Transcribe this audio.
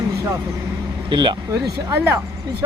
വിശ്വാസം ഇല്ല. അല്ല.